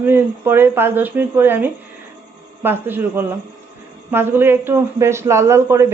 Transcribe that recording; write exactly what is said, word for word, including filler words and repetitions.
Minute পরে, পাঁচ দশ মিনিট পরে আমি ভাজতে শুরু করলাম। মাছগুলো একটু বেশ লাল লাল করে।